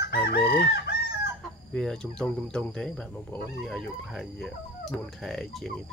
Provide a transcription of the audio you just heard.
ហើយមេនេះវាជំទង់ជំទង់ទេបាទបងប្អូនវាអាយុប្រហែលជា4ខែជាងនេះ។